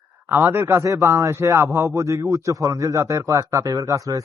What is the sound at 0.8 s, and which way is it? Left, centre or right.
A man's voice, right.